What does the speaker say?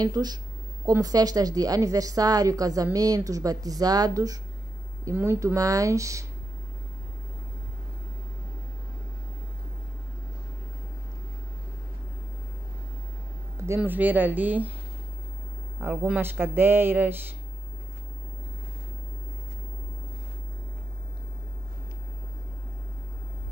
Como festas de aniversário, casamentos, batizados e muito mais. Podemos ver ali algumas cadeiras.